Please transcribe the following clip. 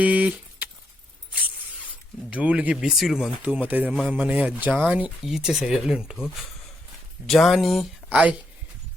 ಜೂಲಿಗೆ ಬಿಸಿಲು ಬಂತು. ಮತ್ತು ನಮ್ಮ ಮನೆಯ ಜಾನಿ ಈಚೆ ಸೈಡಲ್ಲಿ ಉಂಟು. ಜಾನಿ ಆಯ್.